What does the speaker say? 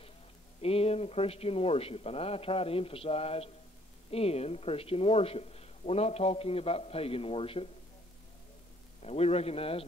In Christian worship. And I try to emphasize in Christian worship. We're not talking about pagan worship. And we recognize